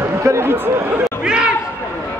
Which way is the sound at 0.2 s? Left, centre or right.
Right.